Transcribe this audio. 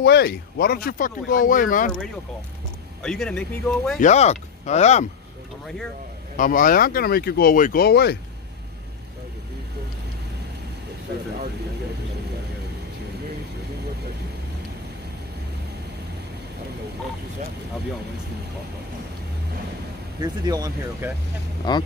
Away. Why don't you fucking go away, man? For a radio call. Are you gonna make me go away? Yeah, I am. I'm right here. I am gonna make you go away. Go away. I don't know what just happened. I'll be on Winston call. Here's the deal. I'm here, okay? I don't